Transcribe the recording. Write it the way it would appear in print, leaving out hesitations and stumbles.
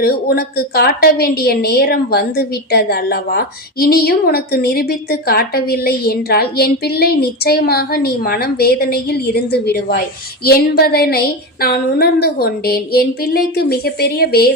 உனக்கு காட்ட வேண்டிய நேரம் வந்துவிட்டது அல்லவா? இனியும் உனக்கு நிரூபித்து காட்டவில்லை என்றால் என் பிள்ளை நிச்சயமாக நீ மனம் வேதனையில் இருந்து விடுவாய் என்பதனை நான் உணர்ந்து கொண்டேன். என் பிள்ளைக்கு மிகப்பெரிய.